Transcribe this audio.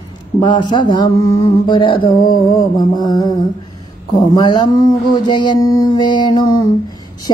ഭാസതാം പുരതോ മമ. കോമളം കൂജയൻ വേണും.